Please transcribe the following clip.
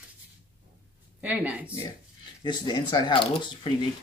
Very nice. Yeah. This is the inside how it looks. It's pretty big.